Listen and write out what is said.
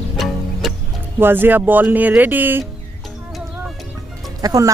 ওয়াজিয়া বল নিয়ে রেডি। এখন।